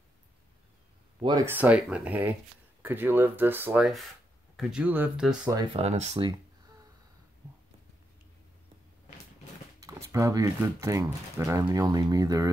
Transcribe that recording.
What excitement, hey? Could you live this life? Could you live this life, honestly? It's probably a good thing that I'm the only me there